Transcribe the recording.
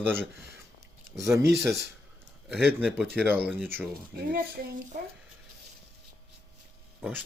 Навіть за місяць геть не потеряла нічого. Дивіться. М'якенько. Бачите?